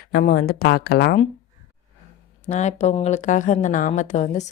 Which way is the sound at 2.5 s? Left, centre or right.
Left.